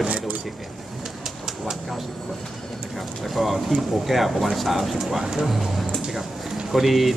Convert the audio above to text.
ในโดยเทคเนี่ย ประมาณ 90 คนนะครับ แล้วก็ที่โพแก้วประมาณ 30 กว่า นะครับกรณี